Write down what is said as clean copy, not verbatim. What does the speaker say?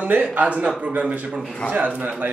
તમને આજના પ્રોગ્રામ વિશે પણ પૂછવું છે, આજના.